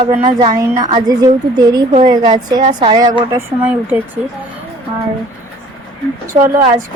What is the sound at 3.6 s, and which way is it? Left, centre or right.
Speech, centre.